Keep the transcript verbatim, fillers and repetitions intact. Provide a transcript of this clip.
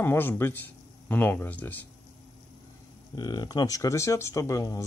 Может быть много здесь. Кнопочка Reset, чтобы